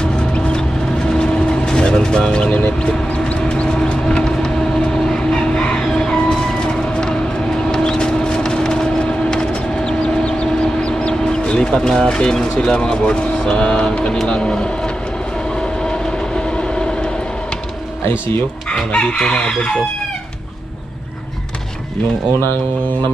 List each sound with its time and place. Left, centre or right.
0.0 s vehicle: left
3.6 s vehicle: left
4.9 s train: centre
5.8 s music: centre
6.3 s vehicle: centre
12.5 s speech: left
15.5 s train: centre
18.7 s chicken: left
19.1 s speech: left